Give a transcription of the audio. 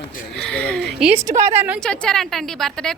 East Godavari నుంచి వచ్చారంటండి birthday.